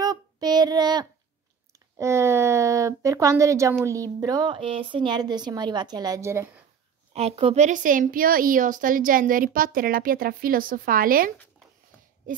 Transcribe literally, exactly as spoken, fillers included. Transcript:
Per, eh, per quando leggiamo un libro e segnare dove siamo arrivati a leggere. Ecco, per esempio, io sto leggendo Harry Potter e la pietra filosofale e